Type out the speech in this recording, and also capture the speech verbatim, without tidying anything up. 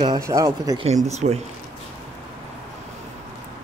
Gosh, I don't think I came this way.